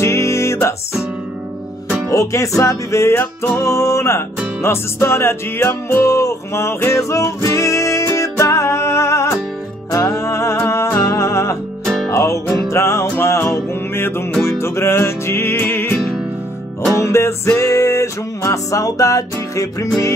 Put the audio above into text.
Ou quem sabe veio à tona nossa história de amor mal resolvida. Ah, algum trauma, algum medo muito grande, um desejo, uma saudade reprimida.